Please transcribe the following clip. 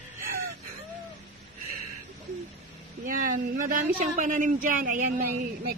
Yan, madami siyang pananim dyan. Ayan, may